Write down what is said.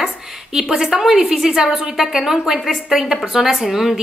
Y pues está muy difícil, Sabrosurita, que no encuentres 30 personas en un día.